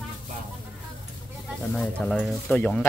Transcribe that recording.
Cov no cov lawv tuaj yuav nqaij.